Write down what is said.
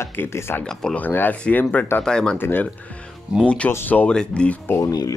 Que te salga. Por lo general siempre trata de mantener muchos sobres disponibles.